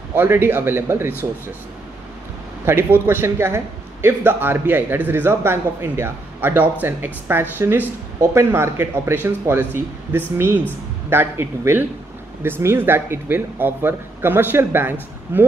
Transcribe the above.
Already available resources. 34th question क्या है? If the RBI, that is Reserve Bank of India, adopts an expansionist open market operations policy, this means that it will offer commercial banks more